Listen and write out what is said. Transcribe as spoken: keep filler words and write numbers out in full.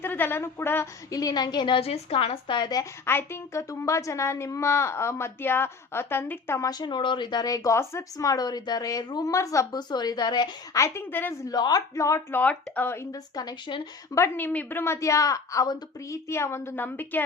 ಥರದ್ದೆಲ್ಲನೂ ಕೂಡ ಇಲ್ಲಿ ನನಗೆ ಎನರ್ಜೀಸ್ ಕಾಣಿಸ್ತಾ ಇದೆ. I think ತುಂಬ ಜನ ನಿಮ್ಮ ಆ, ಮಧ್ಯ ತಂದಿಗೆ ತಮಾಷೆ ನೋಡೋರು ಇದ್ದಾರೆ, gossips ಮಾಡೋರಿದ್ದಾರೆ, rumours ಹಬ್ಬಿಸೋರಿದ್ದಾರೆ. I think there is lot lot lot in this connection, but ನಿಮ್ಮಿಬ್ಬರ ಮಧ್ಯ ಆ ಒಂದು ಪ್ರೀತಿ, ಆ ಒಂದು ನಂಬಿಕೆ.